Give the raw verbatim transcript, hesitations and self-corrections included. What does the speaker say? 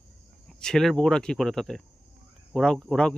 ছেলের বউরা কী করে তাতে? ওরাও ওরাও।